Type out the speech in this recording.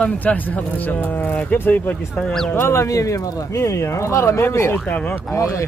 ممتاز ما شاء الله. كيف تسوي باكستان يا؟ والله 100 100 مرة. 100 100. مرة 100 100.